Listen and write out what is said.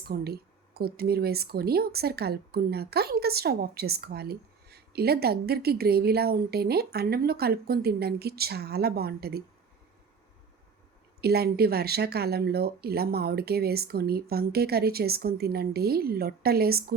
వేసుకోండి. కొత్తిమీర వేసుకొని ఒకసారి కలుపుకున్నాక ఇంకా స్టవ్ ఆఫ్ చేసుకోవాలి. ఇలా దగ్గరికి గ్రేవీలా ఉంటేనే అన్నంలో కలుపుకొని తినడానికి చాలా బాగుంటుంది. ఇలాంటి వర్షాకాలంలో ఇలా మామిడికాయ వేసుకొని వంకాయ కర్రీ చేసుకొని తినండి, లొట్టలేసుకు.